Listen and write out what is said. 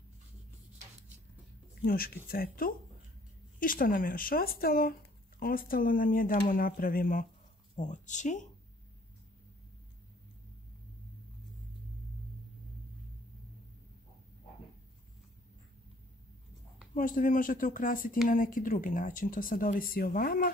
Njuškica je tu. I što nam je još ostalo? Ostalo nam je da mu napravimo oči. Možda vi možete ukrasiti na neki drugi način, to sad ovisi o vama.